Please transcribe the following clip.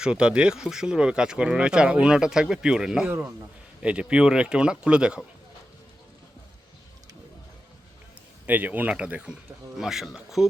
সুতা দিয়ে খুব সুন্দরভাবে কাজ করা রয়েছে। আর ওড়নাটা থাকবে পিওরের না? পিওর ওড়না। এই যে পিওরের একটা ওড়না, খুলে দেখাও। এই যে ওড়নাটা দেখুন, মাশাআল্লাহ খুব।